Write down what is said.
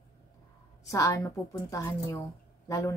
Saan mapupuntahan nyo, lalo.